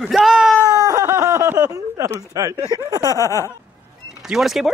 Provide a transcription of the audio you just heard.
No! That was tight. Do you want a skateboard?